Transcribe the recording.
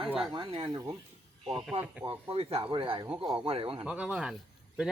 มันคักมันแน่นผมออกว่าวิสาบ่ได้อ้ายผมก็ออกมาได้ว่าหั่น เพราะก็ว่าหัน